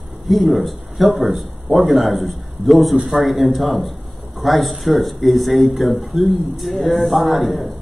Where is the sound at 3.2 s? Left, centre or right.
Centre.